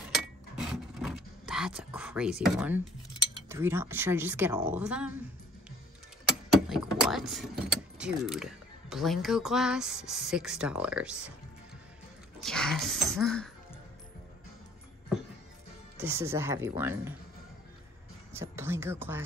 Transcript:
That's a crazy one. $3. Should I just get all of them? Like what? Dude, Blenko glass, $6. Yes. This is a heavy one. It's a Blenko glass.